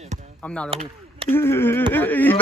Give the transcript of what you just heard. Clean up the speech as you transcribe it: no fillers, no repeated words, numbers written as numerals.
I'm not a hooper.